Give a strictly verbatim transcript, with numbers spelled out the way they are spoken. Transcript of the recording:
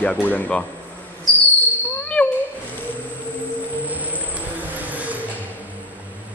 Kuitenkaan.